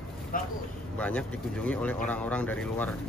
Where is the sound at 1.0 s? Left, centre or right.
Centre.